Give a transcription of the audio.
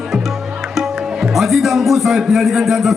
अजित अंकुश साहेब या ठिकाणी त्यांचा.